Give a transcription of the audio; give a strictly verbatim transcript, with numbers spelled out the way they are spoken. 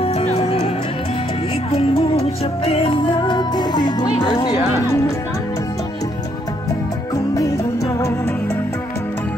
Y con mucha pena te digo no. Conmigo no.